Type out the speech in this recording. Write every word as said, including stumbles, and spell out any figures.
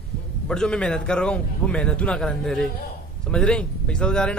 But जो मैं मेहनत कर रहा हूँ वो मेहनत ना करने दे रहे, समझ रहे हैं? पैसा तो जा रहे।